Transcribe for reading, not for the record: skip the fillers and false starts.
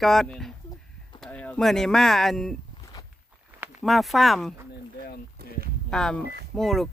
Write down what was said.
ก็ And then เมื่อนี้มาอันมาฟาร์ม And then down. Yeah. หมู่ลูก